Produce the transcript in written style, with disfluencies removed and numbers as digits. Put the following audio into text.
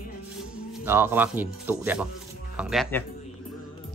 Đó, các bác nhìn tụ đẹp không? Phẳng đét nhé.